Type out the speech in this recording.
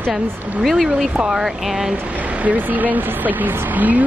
Stems really, really far, and there's even just like these